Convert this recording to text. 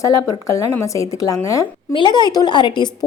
மசாலா பொருட்கள்லாம் நம்ம சேர்த்துக்கலாங்க. மிளகாய்த்தூள் 1/2 டீஸ்பூன்.